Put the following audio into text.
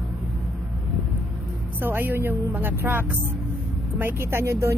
So, ayun yung mga trucks. Kung makikita nyo doon.